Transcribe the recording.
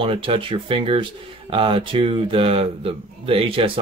Want to touch your fingers to the HSI.